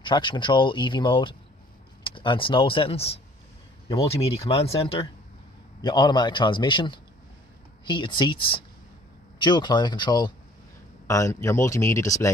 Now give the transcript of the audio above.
Traction control, EV mode and snow settings, your multimedia command center, your automatic transmission, heated seats, dual climate control, and your multimedia display.